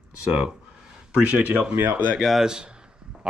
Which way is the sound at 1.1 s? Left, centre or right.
Right.